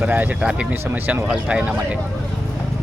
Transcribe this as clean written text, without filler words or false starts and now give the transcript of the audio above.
કરાયા છે ટ્રાફિકની સમસ્યાનું હલ થાય એના માટે?